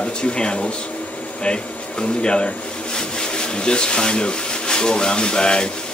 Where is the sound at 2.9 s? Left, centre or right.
Left.